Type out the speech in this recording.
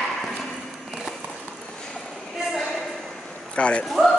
Got it.